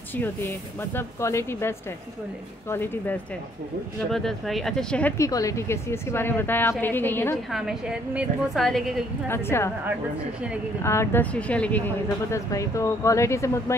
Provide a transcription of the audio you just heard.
अच्छी होती है, मतलब क्वालिटी बेस्ट है। क्वालिटी बेस्ट है, ज़बरदस्त भाई। अच्छा, शहद की क्वालिटी कैसी है, इसके बारे में बताएं। आप लेके गई हैं ना? हाँ, मैं शहद में बहुत सारे लेके गई हूँ। अच्छा, 8-10 शीशियाँ लेके गई। 8-10 शीशियाँ लेके गई हैं, ज़बरदस्त भाई। तो क्वालिटी से मुतमईन।